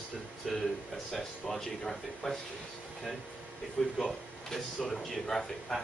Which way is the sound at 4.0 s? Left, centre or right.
Centre.